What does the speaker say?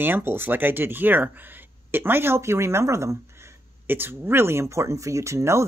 Examples like I did here, it might help you remember them. It's really important for you to know.